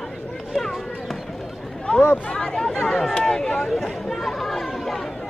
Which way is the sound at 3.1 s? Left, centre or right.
Centre.